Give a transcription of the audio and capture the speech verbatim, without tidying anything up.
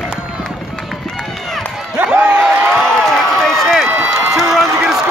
Oh, the chance of base hit. Two runs are going to score.